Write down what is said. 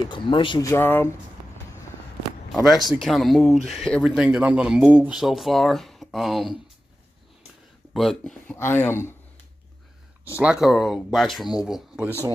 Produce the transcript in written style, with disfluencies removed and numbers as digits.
A commercial job. I've actually kind of moved everything that I'm going to move so far. But it's like a wax removal, but it's on.